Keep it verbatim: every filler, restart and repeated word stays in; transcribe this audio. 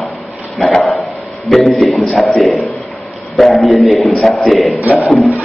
นะครับ benefit คุณชัดเจน แบรนด์ ดี เอ็น เอ คุณชัดเจน และคุณ